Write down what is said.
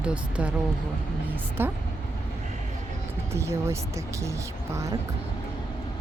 До старого міста. Тут є ось такий парк.